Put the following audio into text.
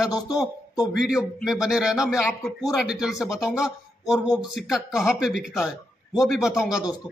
है दोस्तों। तो वीडियो में बने रहना, मैं आपको पूरा डिटेल से बताऊंगा और वो सिक्का कहाँ पे बिकता है वो भी बताऊंगा दोस्तों।